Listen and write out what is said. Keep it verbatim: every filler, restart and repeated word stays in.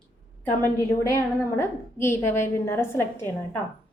കമൻറ്റിലൂടെയാണ് നമ്മൾ give away വിന്നറെ select ചെയ്യണം കേട്ടോ.